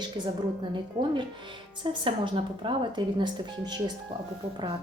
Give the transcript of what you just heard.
Трішки забруднений комір. Це все можна поправити, віднести в хімчистку або попрати.